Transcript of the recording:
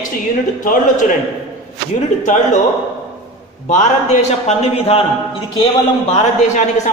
Next unit థర్డ్లో చూడండి. Unit థర్డ్లో భారతదేశ పన్ను విధానం. ఇది కేవలం భారతదేశానికి